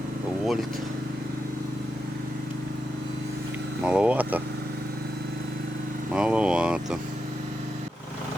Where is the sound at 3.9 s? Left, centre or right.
Centre.